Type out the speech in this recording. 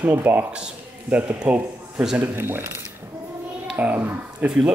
Box that the Pope presented him with. If you look.